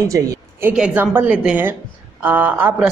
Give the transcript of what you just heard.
चाहिए। एक एग्जांपल लेते हैं। आप।